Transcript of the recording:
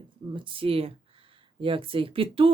Ці, як це їх,.